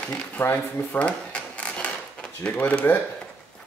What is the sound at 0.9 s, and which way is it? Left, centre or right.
Drawer open or close, centre.